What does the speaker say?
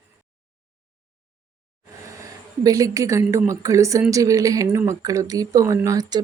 ಬೆಳಿಗ್ಗೆ ಗಂಡು ಮಕ್ಕಳು, ಸಂಜೆ ವೇಳೆ ಹೆಣ್ಣು ಮಕ್ಕಳು ದೀಪವನ್ನು.